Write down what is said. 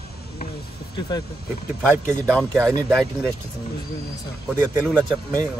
55. 55 kg down किया. Any dieting restriction? कुछ भी नहीं सर. కొద్దిగా తెలుగులో చెప్ప. మీ.